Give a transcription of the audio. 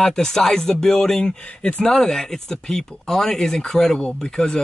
Not the size of the building. It's none of that. It's the people. Onnit is incredible because